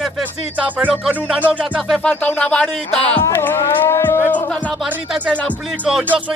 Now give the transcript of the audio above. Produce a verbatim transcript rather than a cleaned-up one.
Necesita, pero con una novia te hace falta una varita. Me gustan las barritas y te la explico. Yo soy